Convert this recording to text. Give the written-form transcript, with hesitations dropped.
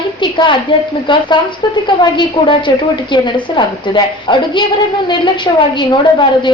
ಸಾಹಿತ್ಯಿಕ, ಆಧ್ಯಾತ್ಮಿಕ, ಸಾಂಸ್ಕೃತಿಕವಾಗಿ ಕೂಡ ಚಟುವಟಿಕೆ ನಡೆಸಲಾಗುತ್ತಿದೆ. ಅಡುಗೆಯವರನ್ನು ನಿರ್ಲಕ್ಷ್ಯವಾಗಿ ನೋಡಬಾರದು.